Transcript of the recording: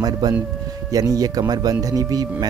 कमरबंद यानी ये कमर बंधनी भी।